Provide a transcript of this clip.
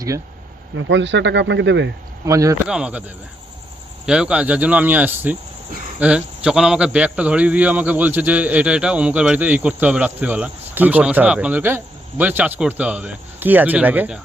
আজকে। মানে 50,000 টাকা আপনাকে দেবে? 50,000 টাকা আমাকে দেবে। যাই হোক, যার জন্য আমি আসছি। হ্যাঁ, যখন আমাকে ব্যাগটা ধরিয়ে দিয়ে আমাকে বলছে যে এটা এটা অমুকের বাড়িতে এই করতে হবে রাত্রিবেলা। আমি সঙ্গে কি করতে সঙ্গে হবে? আপনাদেরকে বলে চার্জ করতে হবে। কি আছে ব্যাগে? দুজনের বাড়িতে।